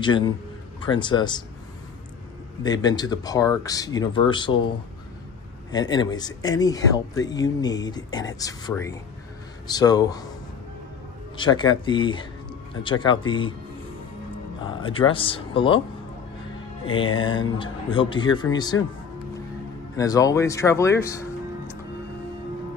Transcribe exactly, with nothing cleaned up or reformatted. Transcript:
Princess. They've been to the parks, Universal, and anyways, any help that you need, and it's free. So check out the check out the uh, address below, and we hope to hear from you soon. And as always, Traveliers,